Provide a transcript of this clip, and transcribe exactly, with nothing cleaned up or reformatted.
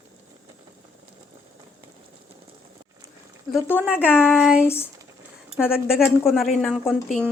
Luto na guys. Nadagdagan ko na rin ng konting